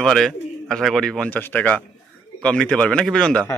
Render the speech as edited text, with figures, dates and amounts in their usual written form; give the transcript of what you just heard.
পারে, আশা করি 50 টাকা কম নিতে পারবে নাকি বিজনদা?